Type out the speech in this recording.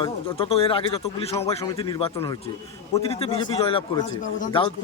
এর আগে যতগুলি সমবায় সমিতি নির্বাচন হয়েছে প্রতিটিতে বিজেপি জয়লাভ করেছে। দাউদপুর।